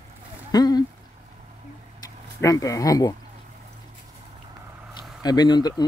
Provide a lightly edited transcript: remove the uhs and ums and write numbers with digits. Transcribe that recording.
Gran pero. Ahí viene un